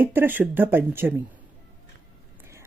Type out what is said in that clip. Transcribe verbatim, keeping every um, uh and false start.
चैत्र शुद्ध पंचमी.